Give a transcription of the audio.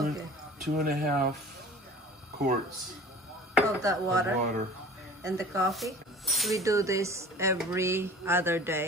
2.5 quarts of that water. And the coffee. We do this every other day.